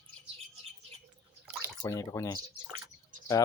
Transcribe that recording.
ปลาค่อใหญ่ ปลาค่อใหญ่ ครับ